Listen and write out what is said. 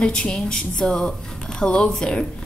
To change the hello there.